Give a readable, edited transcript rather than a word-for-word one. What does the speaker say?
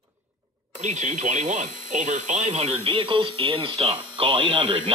4221. Over 500 vehicles in stock. Call 800.